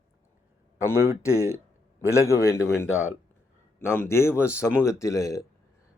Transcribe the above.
நம்மை விட்டு விலக வேண்டும் என்றால் நாம் தேவ சமூகத்தில்.